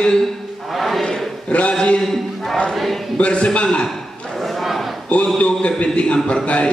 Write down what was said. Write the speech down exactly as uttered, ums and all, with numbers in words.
Rajin, bersemangat untuk kepentingan partai.